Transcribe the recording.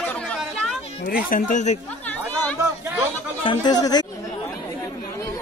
अरे संतोष देख, संतोष को देख।